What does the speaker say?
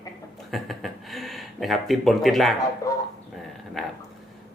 นะครับ ติดบนติดล่าง นะครับ